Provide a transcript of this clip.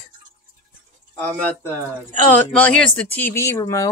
I'm at the Oh, well, here's the TV remote.